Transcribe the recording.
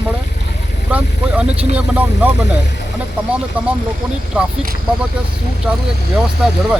મળે, ઉપરાંત કોઈ અનિચ્છનીય બનાવ ન બને અને તમામે તમામ લોકોની ટ્રાફિક બાબતે સુચારુ એક વ્યવસ્થા જળવાય.